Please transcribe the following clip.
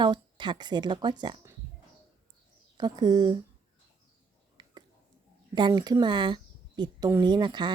เราถักเสร็จเราก็จะ ก็คือ ดันขึ้นมาปิดตรงนี้นะคะ